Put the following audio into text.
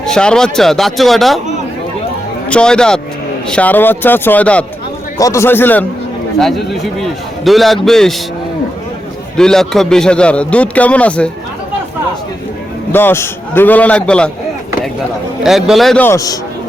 ষাঁড় বাচ্চা, দাঁত কয়টা? ছয় দাঁত। ষাঁড় বাচ্চা, ছয় দাঁত। কত চাইছিলেন? 220। 2,20,000, 2,20,000। দুধ কেমন আছে? 10। দুই বেলা না এক বেলা? এক বেলায় 10।